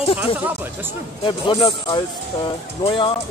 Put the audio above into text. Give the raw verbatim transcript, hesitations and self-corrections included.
Harte Arbeit, das stimmt. Ja, besonders als äh, Neuer.